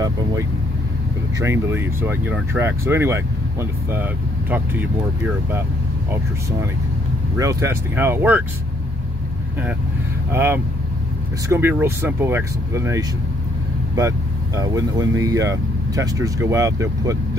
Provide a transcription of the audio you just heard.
Up. I'm waiting for the train to leave so I can get on track. So anyway, I wanted to talk to you more here about ultrasonic rail testing, how it works. It's going to be a real simple explanation, but when the testers go out, they'll put